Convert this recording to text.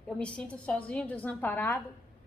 Eu me sinto sozinho, desamparado.